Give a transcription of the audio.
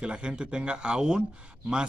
Que la gente tenga aún más.